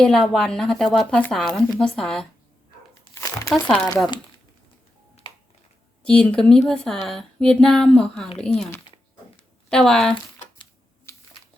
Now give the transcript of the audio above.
ราวันนะคะ แต่ว่าภาษามันเป็นภาษาแบบ จีนก็มีภาษาเวียดนามบ่ค่ะหรืออีหยัง แต่ว่า